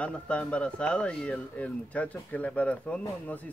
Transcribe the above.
Estaba embarazada y el muchacho que la embarazó no se